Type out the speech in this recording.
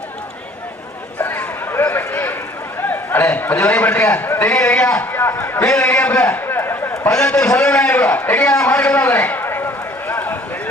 அடே கொஞ்சம் வரையும் படுத்துங்க. ரெடியா ரெடியா வீரர் ரெடியா? பள்ளத்தூர் செல்வநாயகர் ரெடியா? மாடு.